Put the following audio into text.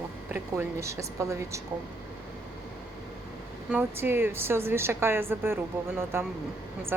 Прикольніше з половичком. Ну, ці все з вішака я заберу, бо воно там.